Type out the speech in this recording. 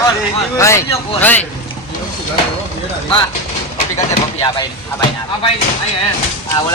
ભાઈ ભાઈ. પપ્પી કરજે, પપ્પી. આ ભાઈ, આ ભાઈ, આ ભાઈ. આ.